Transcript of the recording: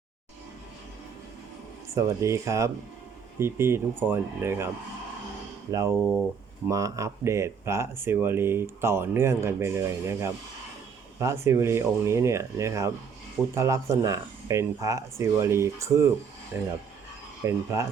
สวัสดีครับ พี่ๆทุกคนนะครับ เรามาอัปเดตพระศิวลีต่อเนื่องกันไปเลยนะครับ พระศิวลีองค์นี้เนี่ยนะครับ พุทธลักษณะเป็นพระศิวลีคืบนะครับ เป็นพระ